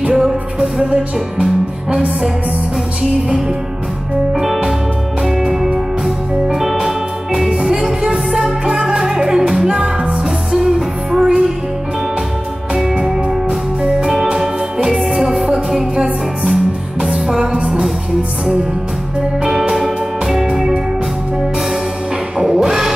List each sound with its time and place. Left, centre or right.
0.1 s music: centre
4.3 s music: centre
13.0 s music: centre
17.0 s music: centre
19.4 s music: centre
22.4 s music: centre